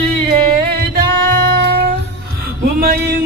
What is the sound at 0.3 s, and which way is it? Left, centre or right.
Music, right.